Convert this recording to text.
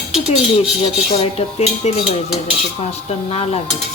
একটু তেল দিয়েছি যাতে কড়াইটা তেল তেলে হয়ে যায়, যাতে মাছটা না লাগে।